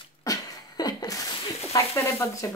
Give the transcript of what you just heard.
Tak to nepotřebuji.